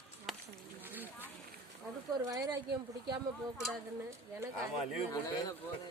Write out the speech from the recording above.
அதுக்கு ஒரு வைராக்கியம் பிடிக்காம போக கூடாதுன்னு எனக்கு. ஆமா, லீவு போட்டு.